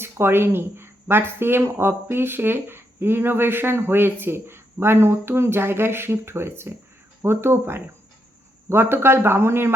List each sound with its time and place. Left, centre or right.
0.0 s speech: right